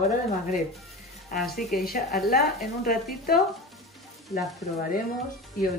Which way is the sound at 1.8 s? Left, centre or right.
Left.